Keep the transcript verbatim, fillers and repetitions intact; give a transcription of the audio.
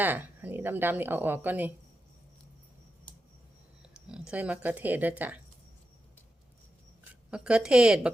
อันนี้ดำๆนี่เอาออกก่อนนี่ ใส่มะเขือเทศด้วยจ้ะ มะเขือเทศบัก